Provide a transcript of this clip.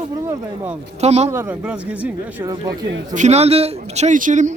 Buralardayım abi. Tamam. Buralardan biraz gezeyim ya. Şöyle bir bakayım. Finalde bir çay içelim.